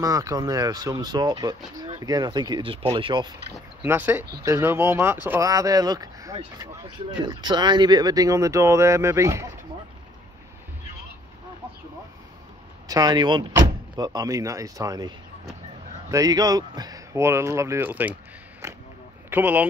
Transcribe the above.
Mark on there of some sort, but again, I think it'll just polish off. And that's it. There's no more marks. Oh, there, look. Little tiny bit of a ding on the door there, maybe. Tiny one, but I mean, that is tiny. There you go. What a lovely little thing. Come along.